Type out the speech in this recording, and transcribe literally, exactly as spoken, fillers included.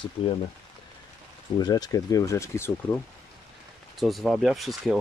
Wsypujemy łyżeczkę, dwie łyżeczki cukru, co zwabia wszystkie.